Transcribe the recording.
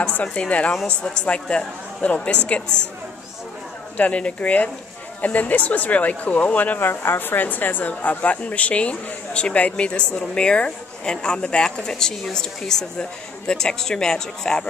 Something that almost looks like the little biscuits done in a grid. And then this was really cool. One of our friends has a button machine. She made me this little mirror, and on the back of it she used a piece of the Texture Magic fabric.